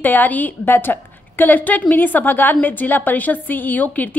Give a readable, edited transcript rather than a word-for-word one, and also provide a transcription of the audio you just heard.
तैयारी बैठक collectorate mini सभागार में जिला परिषद सीईओ कीर्ति।